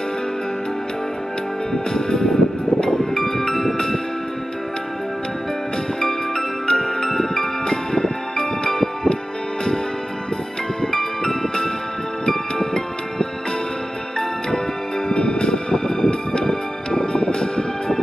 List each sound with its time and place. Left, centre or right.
1.7 s music: left
5.9 s music: centre
10.8 s music: centre
15.0 s music: left